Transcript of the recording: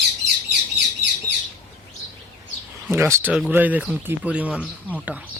গাছটার গোড়ায় দেখুন কি পরিমাণ মোটা।